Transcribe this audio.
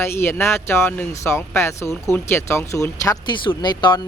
ละเอียดหน้าจอ 1280x720 ชัดที่สุดในตอน